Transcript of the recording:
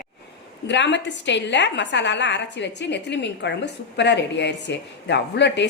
கிராமத்து ஸ்டைலில் மசாலாலாம் அரைச்சி வச்சு நெத்திலி மீன் குழம்பு சூப்பராக ரெடி ஆயிடுச்சு. இது அவ்வளோ டேஸ்ட்.